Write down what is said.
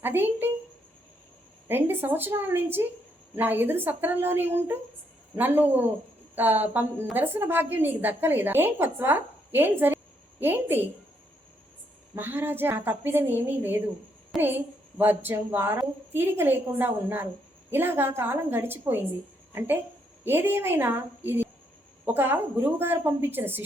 అదేంటి, 2 సంవత్సరాల నుంచి నా ఎదురు సత్రంలోనే ఉంటూ నన్ను దర్శన భాగ్యం నీకు దక్కలేదా? ఏం కొత్వ, ఏంటి మహారాజా, నా తప్పిదం ఏమీ లేదు అని వర్జం వారం తీరిక లేకుండా ఉన్నారు. ఇలాగా కాలం గడిచిపోయింది. అంటే ఏదేమైనా ఇది ఒక గురువుగారు పంపించిన.